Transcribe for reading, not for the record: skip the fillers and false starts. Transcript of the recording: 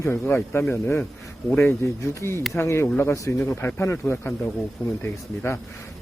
결과가 있다면은 올해 이제 6위 이상에 올라갈 수 있는 그런 발판을 도약한다고 보면 되겠습니다.